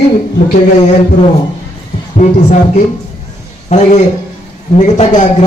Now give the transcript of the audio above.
ముఖ్యంగా ఏఎల్పురం పీటీ సార్కి, అలాగే మిగతా.